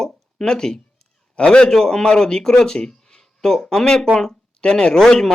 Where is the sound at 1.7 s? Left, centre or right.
Centre.